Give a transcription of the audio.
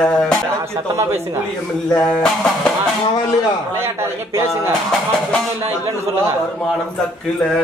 சத்தமா பேசுங்க. ஊழியம் இல்ல. ஆமாவா இல்லையா? விளையாட்டாதீங்க, பேசுங்க. ஆமான்னு சொல்லுங்க, இல்ல இல்லன்னு சொல்லுங்க. வருமானம் தக்குல.